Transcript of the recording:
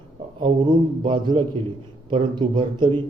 आवरून बाजूला केले. परंतु भर्तरी.